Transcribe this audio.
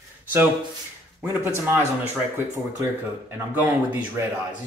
So we're gonna put some eyes on this right quick before we clear coat, and I'm going with these red eyes.